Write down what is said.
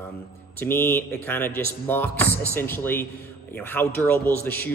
To me, it kind of just mocks essentially, you know, how durable is the shoe.